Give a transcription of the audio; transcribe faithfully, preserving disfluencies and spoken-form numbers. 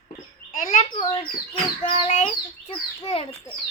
എല്ലാ പൂക്കളെയും ചുറ്റിയെടുത്തു.